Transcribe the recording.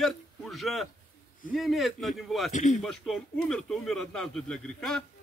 Смерть уже не имеет над ним власти, ибо что он умер, то умер однажды для греха,